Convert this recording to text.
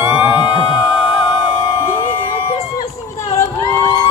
미리 메리 크리스마스입니다, 여러분.